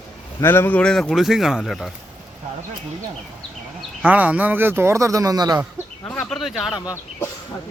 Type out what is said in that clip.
എന്നാലും നമുക്ക് ഇവിടെ നിന്ന് കുളിസിയും കാണാമല്ലോ ചേട്ടാ. ആണോ? എന്നാ നമുക്ക് തോർത്തെടുത്തോണ്ട് വന്നാലോ? നമുക്ക് അപ്പുറത്ത് പോയി ചാടാം, വാ.